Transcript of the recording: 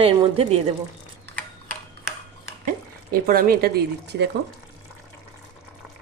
এর মধ্যে দিয়ে দেবো। এরপর আমি এটা দিয়ে দিচ্ছি, দেখো।